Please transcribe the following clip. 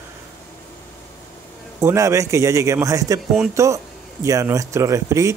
Una vez que ya lleguemos a este punto, ya nuestro refri.